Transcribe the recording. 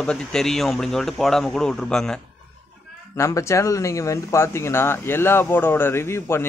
பற்றி தெரியும் அப்படின்னு சொல்லிட்டு போடாமல் கூட விட்ருப்பாங்க. நம்ம சேனலில் நீங்கள் வந்து பார்த்தீங்கன்னா எல்லா போர்டோட ரிவ்யூ பண்ணி.